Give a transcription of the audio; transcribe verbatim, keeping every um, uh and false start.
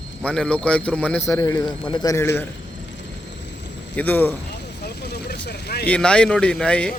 ಮಾನ್ಯ ಲೋಕಾಯುಕ್ತರು ಮೊನ್ನೆ ಸಾರಿ ಹೇಳಿದ್ದಾರೆ, ಮೊನ್ನೆ ತಾನೇ ಹೇಳಿದ್ದಾರೆ. ಇದು ಈ ನಾಯಿ ನೋಡಿ, ನಾಯಿ.